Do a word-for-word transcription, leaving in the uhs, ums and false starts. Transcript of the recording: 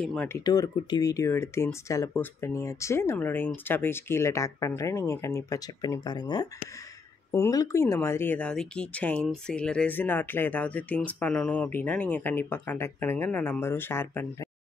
மாட்டிட்டு ஒரு குட்டி வீடியோ எடுத்து இன்ஸ்டாவில் போஸ்ட் பண்ணியாச்சு. நம்மளோட இன்ஸ்டா பேஜ் கீழே டேக் பண்ணுறேன், நீங்கள் கண்டிப்பாக செக் பண்ணி பாருங்கள். உங்களுக்கும் இந்த மாதிரி ஏதாவது கீ செயின்ஸ் இல்லை ரெசின் ஆர்ட்டில் ஏதாவது திங்ஸ் பண்ணணும் அப்படின்னா நீங்கள் கண்டிப்பாக காண்டாக்ட் பண்ணுங்கள். நான் நம்பரும் ஷேர் பண்ணுறேன்.